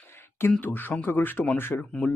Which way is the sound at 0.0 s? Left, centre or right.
Left.